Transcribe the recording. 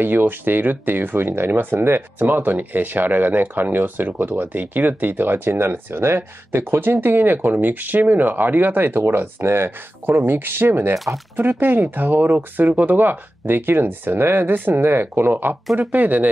応しているっていう風になりますんで、スマートに支払いがね、完了することができるっていった形になるんですよね。で、個人的にね、この mixi のありがたいところはですね、この mixi ね、Apple Pay に登録することができるんですよね。ですんで、この Apple Pay でね、